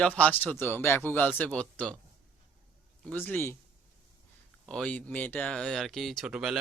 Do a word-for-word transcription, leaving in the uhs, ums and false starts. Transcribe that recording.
First হতো, ব্যাপু গার্লসে পড়তো, বুঝলি? ওই মেয়েটা আর কি ছোটবেলায়।